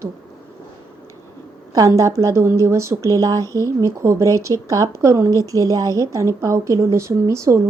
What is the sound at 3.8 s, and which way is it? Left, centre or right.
Speech, right.